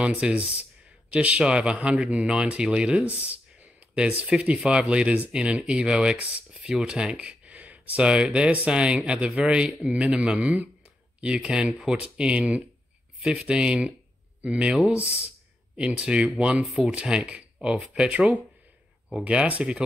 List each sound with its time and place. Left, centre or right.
0.0 s speech: right
3.2 s a sound: right
4.3 s speech: right
6.1 s speech: right
6.5 s speech: centre
18.1 s speech: right